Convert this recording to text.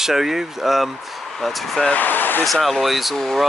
Show you. To be fair, this alloy is all